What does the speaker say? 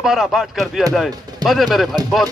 दोबारा बाट कर दिया जाए। बजे मेरे भाई, बहुत।